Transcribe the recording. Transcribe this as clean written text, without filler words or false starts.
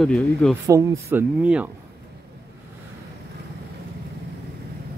这里有一个风神庙。